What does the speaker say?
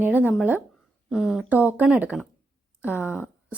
പിന്നീട് നമ്മൾ ടോക്കൺ എടുക്കണം.